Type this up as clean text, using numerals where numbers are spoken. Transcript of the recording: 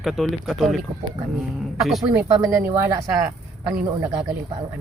Katolik, Katoliko. Katoliko po kami. Ako po may pamananiwala sa Panginoon na gagaling pa ang